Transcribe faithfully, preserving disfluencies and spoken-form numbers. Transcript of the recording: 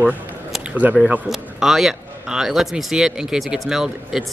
Was that very helpful? Uh, yeah. Uh, it lets me see it in case it gets milled. It's